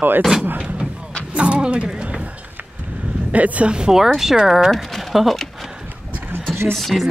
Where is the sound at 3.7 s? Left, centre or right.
Centre.